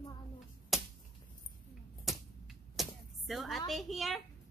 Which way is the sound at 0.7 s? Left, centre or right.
Centre.